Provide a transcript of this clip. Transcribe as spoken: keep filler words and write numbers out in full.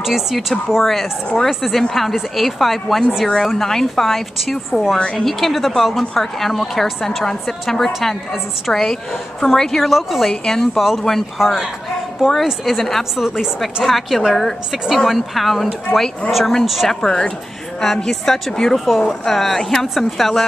Introduce you to Boris. Boris's impound is A five one zero nine five two four, and he came to the Baldwin Park Animal Care Center on September tenth as a stray from right here locally in Baldwin Park. Boris is an absolutely spectacular sixty-one pound white German Shepherd. Um, he's such a beautiful, uh, handsome fellow.